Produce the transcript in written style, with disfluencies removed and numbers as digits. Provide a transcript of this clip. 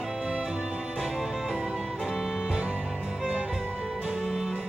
(no speech)